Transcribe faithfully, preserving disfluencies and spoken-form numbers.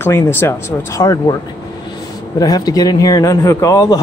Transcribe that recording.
Clean this out, so it's hard work. But I have to get in here and unhook all the